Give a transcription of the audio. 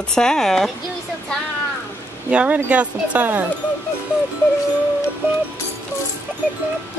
Time. Give me some time. You already got some time.